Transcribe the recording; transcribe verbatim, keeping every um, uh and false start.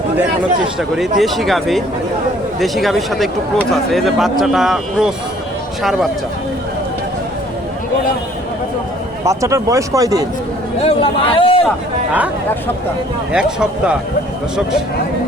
দেখানোর চেষ্টা করি। দেশি গাভী, দেশি গাভীর সাথে একটু ক্রোস আছে। এই যে বাচ্চাটা ক্রোস, ষাঁড় বাচ্চা। বাচ্চাটার বয়স কয়দিন? হ্যাঁ, এক সপ্তাহ। এক সপ্তাহ। দর্শক।